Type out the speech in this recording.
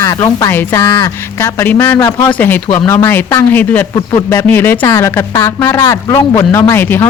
อาดลงไปจ้า กะปริมาณว่าพอสิให้ท่วมหน่อไม้ ตั้งให้เดือดปุดๆ แบบนี้เลยจ้า แล้วก็ตักมาราดลงบนหน่อไม้ที่เฮา